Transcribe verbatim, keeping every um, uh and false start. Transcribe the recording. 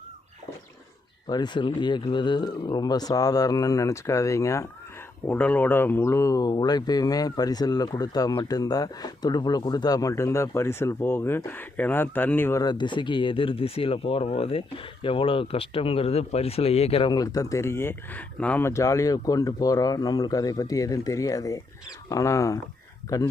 பரிசல் இயக்குவது ரொம்ப சாதாரணம்னு நினச்சிக்காதீங்க. உடலோட முழு உழைப்பையுமே பரிசலில் கொடுத்தா மட்டும்தான், துடுப்பில் கொடுத்தா மட்டும்தான் பரிசல் போகும். ஏன்னா தண்ணி வர்ற திசைக்கு எதிர் திசையில் போகிற போது எவ்வளோ கஷ்டங்கிறது பரிசலை இயக்கிறவங்களுக்கு தான் தெரியும். நாம் ஜாலியாக உட்காந்துட்டு போகிறோம், நம்மளுக்கு அதை பற்றி எதுவும் தெரியாது. ஆனால் கண்டி.